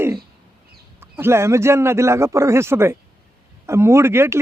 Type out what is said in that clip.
అట్లా అమెజాన్ నదిలాగా ప్రవహిస్తుంది. ఆ 3 గేట్లు.